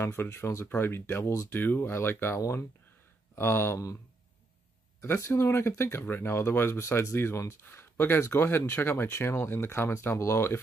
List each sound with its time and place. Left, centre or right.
0.0 s speech: left
5.3 s speech: left